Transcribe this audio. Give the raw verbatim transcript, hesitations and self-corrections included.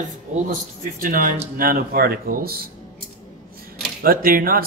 Almost fifty-nine nanoparticles, but they're not.